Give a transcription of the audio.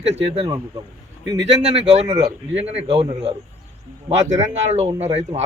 చేద్దామని అనుకుంటాము. నిజంగానే గవర్నర్ గారు మా తెలంగాణలో ఉన్న రైతులు.